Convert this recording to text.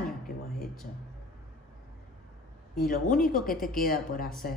Que vos has hecho. Y lo único que te queda por hacer.